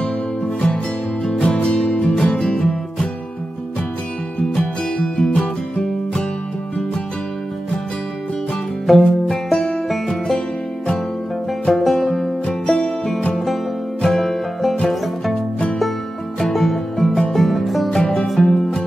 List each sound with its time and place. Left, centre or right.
1.4 s music: left
4.4 s music: left
8.8 s music: centre
11.6 s music: centre
12.4 s music: left
14.0 s music: centre
16.5 s music: centre